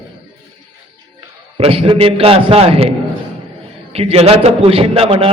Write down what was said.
प्रश्न नेमका असा आहे की जगाचा पोशिंदा म्हणा.